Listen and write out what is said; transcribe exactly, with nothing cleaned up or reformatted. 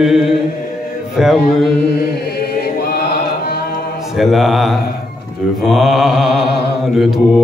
Vers eux, c'est là devant le trône.